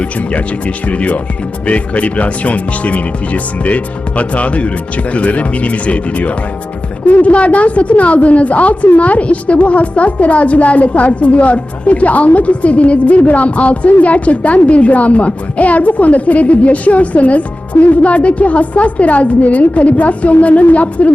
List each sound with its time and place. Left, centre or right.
0.9 s a woman's voice: left